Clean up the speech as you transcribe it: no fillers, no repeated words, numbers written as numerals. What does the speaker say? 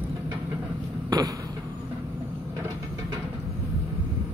(no speech)